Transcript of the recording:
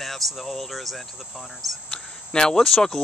Snaps to the holders and to the punters. Now let's talk a